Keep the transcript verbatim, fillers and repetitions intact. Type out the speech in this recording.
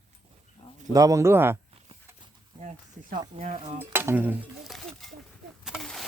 ดอเบิ่งดูฮะ ยังสิเชาะหญ้าออก อืม.